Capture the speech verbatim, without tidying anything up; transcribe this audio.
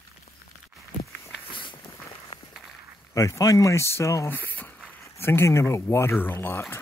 I find myself thinking about water a lot.